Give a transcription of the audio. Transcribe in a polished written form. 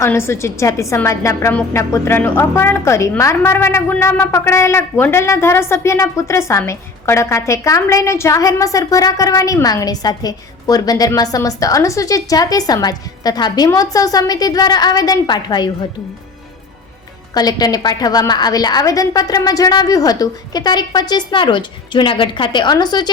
અનુસૂચિત જાતિ સમાજના પ્રમુખના પુત્રનું અપહરણ કરી માર મારવાના ગુનામાં પકડાયેલા ગોંડલના ધારાસભ્યના પુત્ર સામે કડક હાથે કામ લઈને જાહેરમાં સરભરા કરવાની માંગણી સાથે પોરબંદરમાં સમસ્ત અનુસૂચિત જાતિ સમાજ તથા ભીમોત્સવ સમિતિ દ્વારા આવેદન પાઠવાયું હતું. કલેક્ટરને પાઠવવામાં આવેલા આવેદનપત્રમાં જણાવ્યું હતું કે તારીખ 25ના રોજ જૂનાગઢ ખાતે અનુસૂચિત